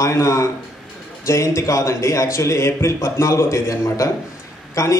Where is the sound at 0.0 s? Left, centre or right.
Left.